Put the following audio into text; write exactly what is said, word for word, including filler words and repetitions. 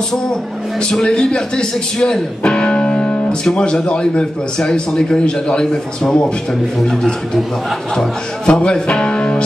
Chanson sur les libertés sexuelles. Parce que moi j'adore les meufs quoi, sérieux sans déconner, j'adore les meufs en ce moment, putain mais ils font vivre des trucs de mort. Enfin bref.